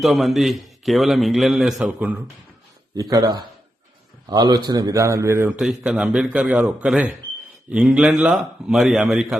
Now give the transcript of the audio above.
ఎంతో మంది కేవలం ఇంగ్లాండ్లోనే చదువుకున్నారు. ఇక్కడ ఆలోచన విధానాలు వేరే ఉంటాయి. కానీ అంబేద్కర్ గారు ఒక్కరే ఇంగ్లాండ్లా మరి అమెరికా.